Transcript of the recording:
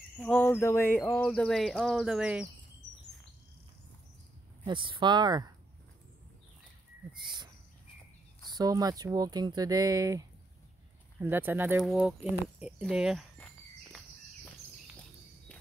All the way, all the way, all the way. It's far. It's so much walking today. And that's another walk in there.